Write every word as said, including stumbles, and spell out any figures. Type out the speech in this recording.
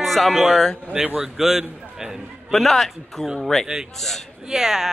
Some were. They were good and but not great. Exactly. Yeah.